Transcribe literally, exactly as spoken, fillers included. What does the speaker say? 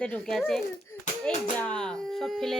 ঢুকে আছে। এই যা, সব ফেলে।